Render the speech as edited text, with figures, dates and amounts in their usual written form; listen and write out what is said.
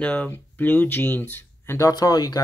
blue jeans. And that's all, you guys.